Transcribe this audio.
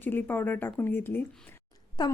Chilli powder टाकून घेतली. आता.